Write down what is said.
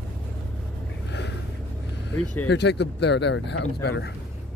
Appreciate Here, take the, there, that one's better.